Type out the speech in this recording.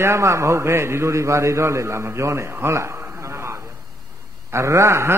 ရားမှမဟုတ်ပဲ ဒီလိုတွေဘာတွေတော့လေလာမပြောနဲ့ ဟုတ်လား။ အရဟ